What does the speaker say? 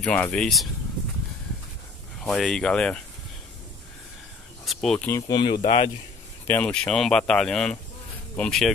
De uma vez. Olha aí, galera. Aos pouquinhos, com humildade, pé no chão, batalhando. Vamos chegar.